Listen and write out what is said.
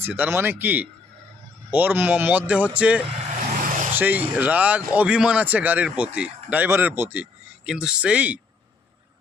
তার মানে কি, ওর মধ্যে হচ্ছে সেই রাগ অভিমান আছে গাড়ির প্রতি, ড্রাইভারের প্রতি। কিন্তু সেই।